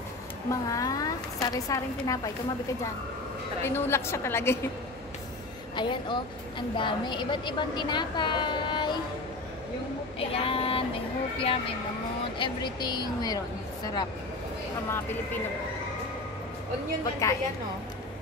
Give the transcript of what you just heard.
Mga sari-saring tinapay. Tumabi ka dyan. Tinulak siya talaga. Ayan oh, ang dami. Iba't ibang tinapay. Ayan, may hopya, may mamon, everything meron. Sarap. Ang mga Pilipino. Onion Pagkain. Yan, oh.